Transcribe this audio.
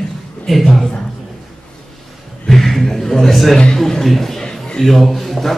E parla. Buonasera a tutti. Io intanto